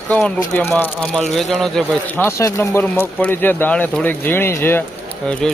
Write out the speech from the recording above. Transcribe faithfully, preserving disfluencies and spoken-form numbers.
એકાવન રૂપિયામાં આ માલ વેચાણો છે ભાઈ. છાસઠ નંબર મગફળી છે, દાણે થોડીક ઝીણી છે. જોઈ.